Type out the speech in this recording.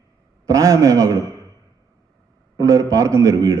പ്രായമായ മകളും ഉള്ളവർ പാർക്കുന്നൊരു വീട്.